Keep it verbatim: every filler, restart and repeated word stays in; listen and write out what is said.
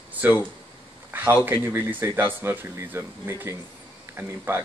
So how can you really say that's not religion making an impact?